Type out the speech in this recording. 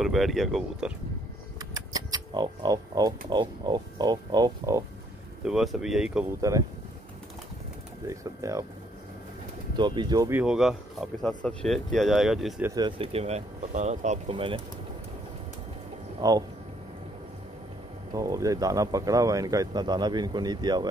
बैठ गया कबूतर। आओ आओ आओ आओ आओ आओ आओ आओ। तो बस अभी यही कबूतर हैं, देख सकते हैं आप। तो अभी जो भी होगा आपके साथ सब शेयर किया जाएगा, जिस जैसे जैसे कि मैं बता रहा था आपको मैंने। आओ, तो अभी दाना पकड़ा हुआ है इनका, इतना दाना भी इनको नहीं दिया हुआ है।